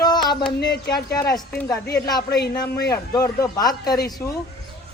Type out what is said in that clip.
આ બંને ચાર ચાર આઈસ્ક્રીમ ખાધી, એટલે આપણે ઇનામમાં અડધો અડધો ભાગ કરીશું.